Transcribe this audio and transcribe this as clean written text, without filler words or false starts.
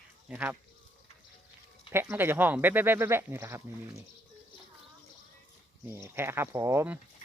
นะครับ แพะมันก็จะฮ้องแบะแบะแบะแบะแบะนี่แหละครับ นี่ นี่ นี่แพะครับผม